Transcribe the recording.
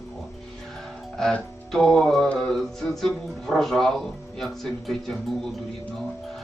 О. То це вражало, як це людей тягнуло до рідного.